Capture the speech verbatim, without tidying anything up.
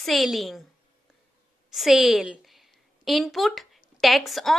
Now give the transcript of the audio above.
Selling, sale. Input tax.